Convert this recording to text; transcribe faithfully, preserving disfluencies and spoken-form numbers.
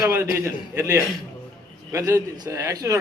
Hyderabad division earlier. When the action.